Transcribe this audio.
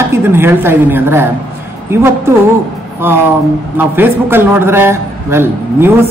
ಯಾಕೆ ಇದನ್ನು ಹೇಳ್ತಾ ಇದ್ದೀನಿ ಅಂದರೆ, ಇವತ್ತು ನಾವು ಫೇಸ್ಬುಕ್ಕಲ್ಲಿ ನೋಡಿದ್ರೆ ವೆಲ್ ನ್ಯೂಸ್.